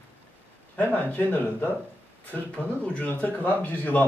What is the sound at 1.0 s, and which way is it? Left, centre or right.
Speech, left.